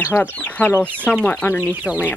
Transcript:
Huddle somewhat underneath the lamp.